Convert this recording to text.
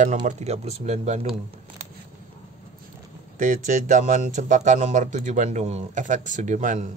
Nomor 39 Bandung. TC Taman Cempaka nomor 7 Bandung, FX Sudirman.